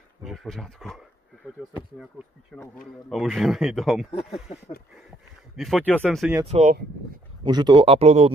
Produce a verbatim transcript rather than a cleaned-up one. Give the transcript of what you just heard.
Takže v pořádku. Vyfotil jsem si nějakou spíčenou horu. A můžeme jít dom. Vyfotil jsem si něco, můžu to uploadnout.